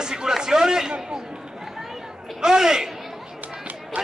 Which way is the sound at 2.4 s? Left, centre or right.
Centre.